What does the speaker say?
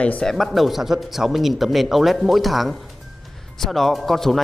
Sẽ bắt đầu sản xuất 60.000 tấm nền OLED mỗi tháng. Sau đó, con số này.